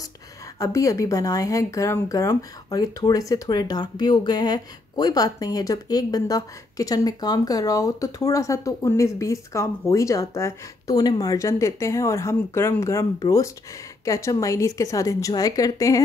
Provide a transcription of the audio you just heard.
अभी अभी बनाए हैं गरम गरम, और ये थोड़े से थोड़े डार्क भी हो गए हैं। कोई बात नहीं है, जब एक बंदा किचन में काम कर रहा हो तो थोड़ा सा तो 19-20 काम हो ही जाता है। तो उन्हें मार्जिन देते हैं और हम गरम गरम broast ketchup mayonnaise के साथ एंजॉय करते हैं।